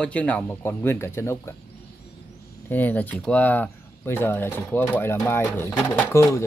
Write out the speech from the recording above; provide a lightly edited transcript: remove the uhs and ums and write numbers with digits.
Chiếc nào mà còn nguyên cả chân ốc cả. Thế nên là chỉ có bây giờ là chỉ có gọi là mai gửi cái bộ cơ rồi.